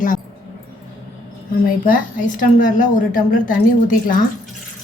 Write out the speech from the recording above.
நம்ம இப்போ ஐஸ் டம்ளரில் ஒரு டம்ளர் தண்ணி ஊற்றிக்கலாம்.